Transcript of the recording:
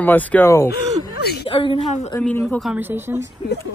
Must go. Are we gonna have a meaningful conversation?